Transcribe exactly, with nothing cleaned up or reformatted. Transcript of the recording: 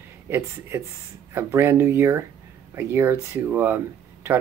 It's, it's a brand new year, a year to um, try